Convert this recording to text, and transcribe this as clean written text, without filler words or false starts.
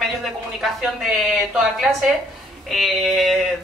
Medios de comunicación de toda clase.